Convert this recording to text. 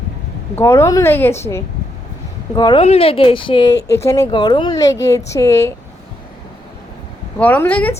গরম লেগেছে, গরম লেগেছে, এখানে গরম লেগেছে, গরম লেগেছে।